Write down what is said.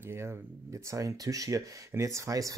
Ja, jetzt habe ich einen Tisch hier. Wenn jetzt freies